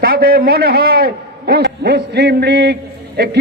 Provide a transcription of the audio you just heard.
তাদের মনে হয় মুসলিম লীগ একটি।